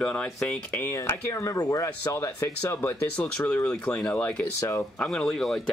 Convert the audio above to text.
Done, I think, and I can't remember where I saw that fix up, but this looks really, really clean. I like it, so I'm going to leave it like that.